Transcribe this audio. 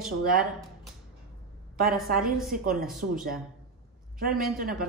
Ayudar para salirse con la suya. Realmente una